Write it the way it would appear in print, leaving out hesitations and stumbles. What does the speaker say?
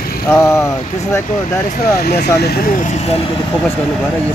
कृष्ण दाईको डाइरेक्सन र मेयर साहबले पनि यो चिजमा अलिकति फोकस गर्नुभयो र।